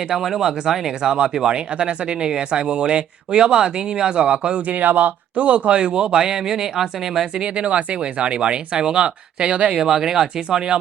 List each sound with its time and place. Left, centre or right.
0.1 s speech: centre
7.4 s speech: right
9.8 s speech: centre